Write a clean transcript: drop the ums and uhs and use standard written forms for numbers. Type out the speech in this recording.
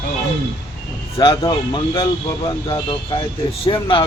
जाधव, मंगल बबन जाधव, काय ते सेम नाव.